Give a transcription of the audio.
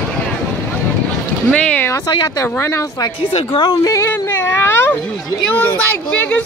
Man, I saw you out there run. I was like, he's a grown man now. You was like big as